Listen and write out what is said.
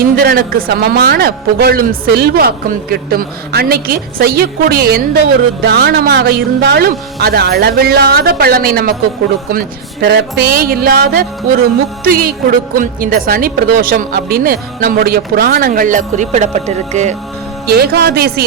இந்திரனுக்கு சமமான புகழும் செல்வாக்கும் கிட்டும். அன்னைக்கு செய்யக்கூடிய எந்த ஒரு தானமாக இருந்தாலும் அது அளவில்லாத பலனை நமக்கு கொடுக்கும். பிறப்பே இல்லாத ஒரு முக்தியை கொடுக்கும் இந்த சனி பிரதோஷம் அப்படின்னு நம்முடைய புராணங்கள்ல குறிப்பிடப்பட்டிருக்கு. ஏகாதசி.